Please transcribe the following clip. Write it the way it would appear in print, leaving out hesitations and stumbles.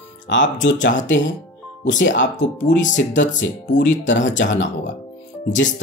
आप जो चाहते हैं उसे आपको पूरी शिद्दत से पूरी तरह चाहना होगा। जिस